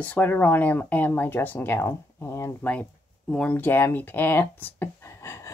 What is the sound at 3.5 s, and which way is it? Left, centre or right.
Speech, left.